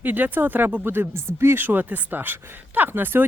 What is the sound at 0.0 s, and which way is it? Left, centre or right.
Speech, right.